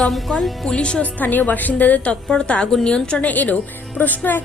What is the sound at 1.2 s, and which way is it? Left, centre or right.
Speech, left.